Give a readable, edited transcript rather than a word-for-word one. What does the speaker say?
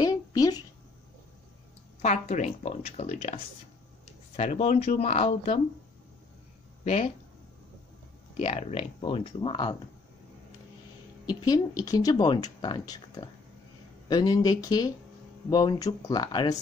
Bir farklı renk boncuk alacağız. Sarı boncuğumu aldım ve diğer renk boncuğumu aldım. İpim ikinci boncuktan çıktı. Önündeki boncukla arası.